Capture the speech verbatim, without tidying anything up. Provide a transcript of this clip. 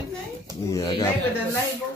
Yeah, I got Maybe the label.